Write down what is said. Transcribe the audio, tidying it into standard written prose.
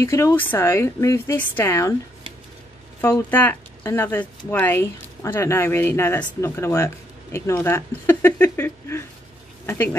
You could also move this down, fold that another way. I don't know really. No, that's not going to work. Ignore that. I think